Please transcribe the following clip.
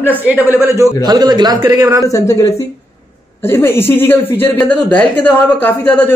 Plus 8 available है जो हल्का हल्का ग्लास करेगा बनाना सैमसंग गैलेक्सी। अच्छा, इसमें ECG का भी फीचर भी अंदर, तो डायल के अंदर हमारे पास काफी ज्यादा जो।